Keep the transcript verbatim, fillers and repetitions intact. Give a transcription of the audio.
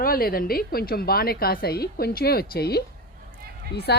పర్వాలేదండి, కొంచెం బాగానే కాసాయి, కొంచెమే వచ్చాయి ఈసారి.